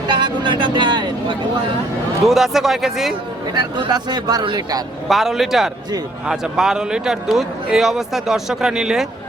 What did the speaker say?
দুধ আছে কয় কেজি? এটার দুধ আছে 12 লিটার। 12 লিটার? জি। আচ্ছা, 12 লিটার দুধ এই অবস্থায় দর্শকরা নিলে।